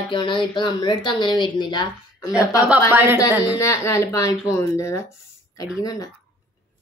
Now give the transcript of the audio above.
ഇപ്പൊ നമ്മളെ അടുത്ത് അങ്ങനെ വരുന്നില്ല. നമ്മളെ പപ്പാന്റെ അടുത്ത് തന്നെ നല്ല പായി പോകുന്നത്. കടിക്കുന്നുണ്ടോ?